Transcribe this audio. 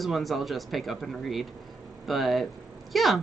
Ones I'll just pick up and read. But yeah.